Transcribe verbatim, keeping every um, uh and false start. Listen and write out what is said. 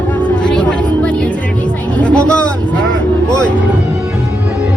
আর এখানে সুপারি আছে এই সাইডে। খোকন কই?